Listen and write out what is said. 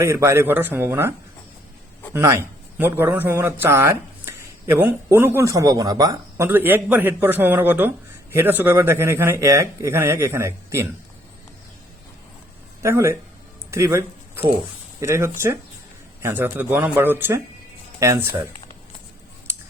এর বাইরে ঘটার সম্ভাবনা নাই। মোট ঘটানোর সম্ভাবনা 4 এবং অনুকূল সম্ভাবনা বা অন্তত একবার হেড পড়ার সম্ভাবনা কত? হেড আছে কয়বার দেখেন, এখানে 1, এখানে 1, এখানে 1, 3। তাহলে 3/4, এটাই হচ্ছে অ্যান্সার, অর্থাৎ গ নম্বর হচ্ছে অ্যান্সার।